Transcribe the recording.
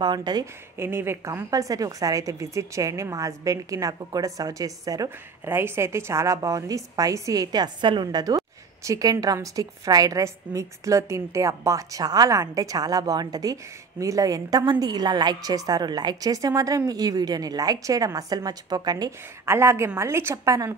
బాగుంటుంది. Anyway compulsory ఒకసారి అయితే విజిట్ చేయండి. మా హస్బెండ్కి నాకు కూడా సర్వ్ చేస్తారు. రైస్ అయితే చాలా బాగుంది, స్పైసీ అయితే అస్సలు ఉండదు. Chicken drum stick fried rice మిక్స్లో తింటే అబ్బా చాలా అంటే చాలా బాగుంటుంది. మీలో ఎంతమంది ఇలా లైక్ చేస్తారు? లైక్ చేస్తే మాత్రం ఈ వీడియోని లైక్ చేయడం అస్సలు మర్చిపోకండి. అలాగే మళ్ళీ చెప్పాను.